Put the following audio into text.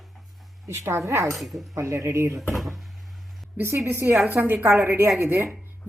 ಇಷ್ಟಾದರೆ ಆಯ್ತು, ಇದು ಪಲ್ಯ ರೆಡಿ ಇರುತ್ತೆ. ಇದು ಬಿಸಿ ಬಿಸಿ ಅಲಸಂದಿ ಕಾಳು ರೆಡಿಯಾಗಿದೆ.